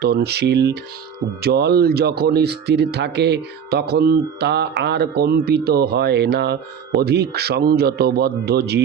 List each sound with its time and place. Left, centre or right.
0.0 s speech: right